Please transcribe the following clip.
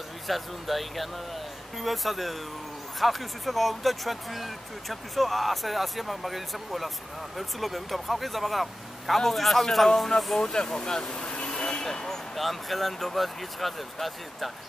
ვისაც უნდა იქანა. ვეცადე ხალხისთვის რომ გავამდა ჩემთვისო ასეა მაგენისებ ყველას რა. ვერ ვცდილობ, იმიტომ ხალხის და მაგრამ გამოვდის თავის თავი. უნდა გოუტეხო კაცი. ასე ამ ხელანდობას გიცხადებს კაცი და.